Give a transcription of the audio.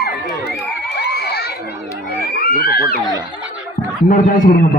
குரூப்பை போட்டுருங்களா? இன்னொரு சான்ஸ் கொடுங்கப்பா.